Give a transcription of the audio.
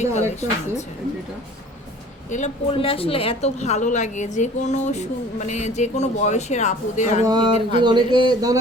আরেকটা আছে, এটা। এগুলো পরলে আসলে এত ভালো লাগে, যে কোনো মানে যে কোনো বয়সের আপুদের, আবার যদি অনেকে দানা।